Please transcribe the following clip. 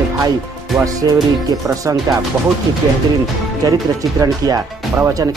भाई व सेवरी के प्रसंग का बहुत ही बेहतरीन चरित्र चित्रण किया। प्रवचन।